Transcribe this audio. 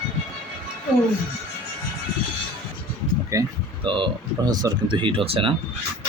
ওকে, তো প্রসেসর কিন্তু হিট হচ্ছে না।